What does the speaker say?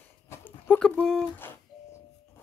Peekaboo.